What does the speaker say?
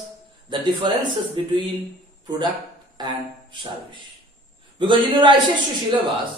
the differences between product and service. Because in your ICSE syllabus,